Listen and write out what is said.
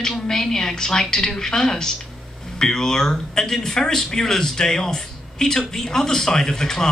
Little maniacs like to do first. Bueller. And in Ferris Bueller's Day Off, he took the other side of the class.